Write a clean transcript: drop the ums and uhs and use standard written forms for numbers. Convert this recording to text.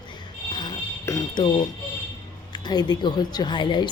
তো এইদিকে হচ্ছে হাইলাইটস।